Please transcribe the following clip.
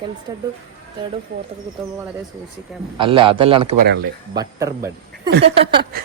Second സ്റ്റഡും തേർഡും ഫോർത്തൊക്കെ കുത്തുമ്പോൾ വളരെ സൂക്ഷിക്കണം. അല്ല, അതല്ല എനിക്ക് പറയാനുള്ളത്. Butter bun.